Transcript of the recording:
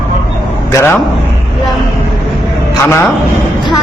গ্রাম? থানা?